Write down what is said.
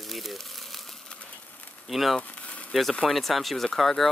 We do. You know, there's a point in time she was a car girl.